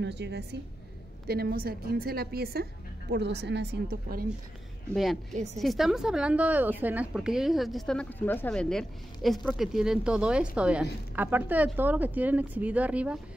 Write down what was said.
Nos llega así. Tenemos a 15 la pieza, por docena 140. Vean, si estamos hablando de docenas, porque ellos ya están acostumbrados a vender, es porque tienen todo esto, vean. Aparte de todo lo que tienen exhibido arriba,